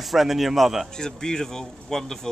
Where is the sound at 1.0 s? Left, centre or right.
Centre.